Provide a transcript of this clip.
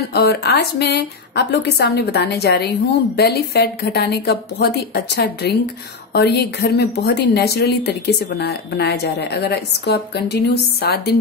और आज मैं आप लोग के सामने बताने जा रही हूँ बेली फैट घटाने का बहुत ही अच्छा ड्रिंक, और ये घर में बहुत ही नेचुरली तरीके से बनाया जा रहा है। अगर इसको आप कंटिन्यू 7 दिन